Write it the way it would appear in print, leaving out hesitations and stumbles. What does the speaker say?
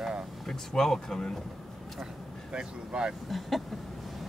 Big swell will come in. Thanks for the advice.